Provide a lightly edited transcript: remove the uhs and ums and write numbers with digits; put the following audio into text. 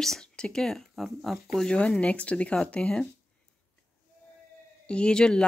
ठीक है, अब आपको जो है नेक्स्ट दिखाते हैं। ये जो।